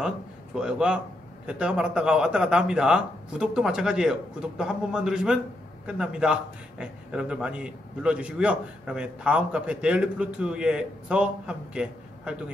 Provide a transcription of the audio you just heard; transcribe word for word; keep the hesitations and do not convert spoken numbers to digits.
좋아요가 됐다가 말았다가 왔다 갔다 합니다. 구독도 마찬가지예요. 구독도 한 번만 누르시면 끝납니다. 네, 여러분들 많이 눌러주시고요. 그다음에 다음 카페 데일리 플루트에서 함께 활동해.